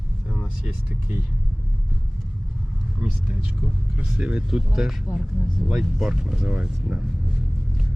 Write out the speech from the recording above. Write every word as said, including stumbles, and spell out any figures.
Це у нас є такий містечко красиве тут теж. Парк називається. Лайт парк називається, да.